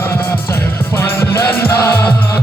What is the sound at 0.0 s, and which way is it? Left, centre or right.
Music, left.